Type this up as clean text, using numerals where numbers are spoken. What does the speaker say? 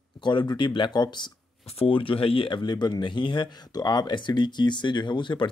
Call of Duty Black Ops 4 जो है ये अवेलेबल नहीं है, तो आप SCD keys से जो है वो उसे।